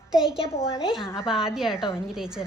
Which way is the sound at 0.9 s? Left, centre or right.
Centre.